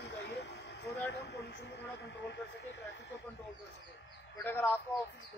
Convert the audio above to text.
चाहिए, सो that हम pollution को थोड़ा कंट्रोल कर सके, ट्रैफिक को कंट्रोल कर सके। बट अगर आपका ऑफिस।